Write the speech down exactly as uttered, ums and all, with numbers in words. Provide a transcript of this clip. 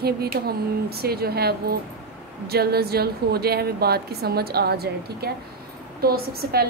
भी तो हमसे जो है वो जल्द अज़ जल्द हो जाए, हमें बात की समझ आ जाए, ठीक है। तो सबसे पहले।